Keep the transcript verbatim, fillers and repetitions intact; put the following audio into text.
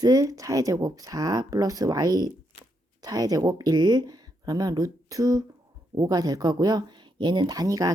차의 제곱 사 플러스 y 차의 제곱 일, 그러면 루트 오가 될 거고요. 얘는 단위가.